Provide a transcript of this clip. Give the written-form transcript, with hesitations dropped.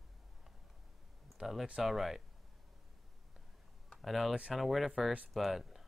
That looks alright. I know it looks kind of weird at first, but